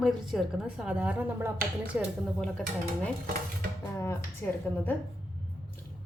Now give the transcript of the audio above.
നമ്മളിതിൽ ചേർക്കുന്നത് സാധാരണ നമ്മൾ അപ്പത്തിന് ചേർക്കുന്ന പോലൊക്കെ തന്നെ ചേർക്കുന്നത്.